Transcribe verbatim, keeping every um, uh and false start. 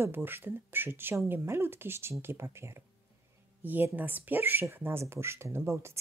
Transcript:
Bursztyn przyciągnie malutkie ścinki papieru. Jedna z pierwszych nazw bursztynu bałtyckiego.